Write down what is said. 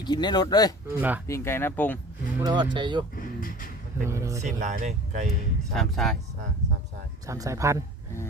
กินในรถเลย บ่ ปิ้งไก่นะปง บ่ได้ฮอดใจอยู่ มันเป็นสิ้นลายเลยไก่ สามสาย สามสาย สามสายพันธุ์